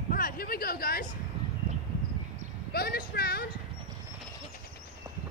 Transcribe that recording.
All right, here we go, guys. Bonus round.